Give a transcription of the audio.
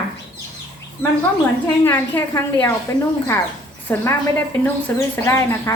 มันก็เหมือนใช้งานแค่ครั้งเดียวไปนุ่งค่ะ ส่วนมากไม่ได้เป็นนุ่งสรุ่ยสะได้นะคะ